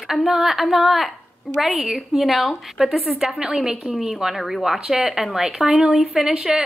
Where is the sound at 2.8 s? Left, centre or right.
Right.